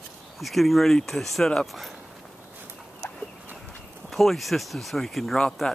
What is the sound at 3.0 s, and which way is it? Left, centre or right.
Fowl, left.